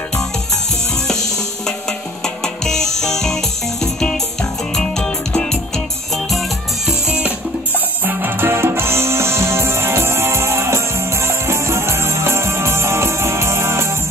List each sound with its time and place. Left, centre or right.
0.9 s music: centre
7.1 s music: right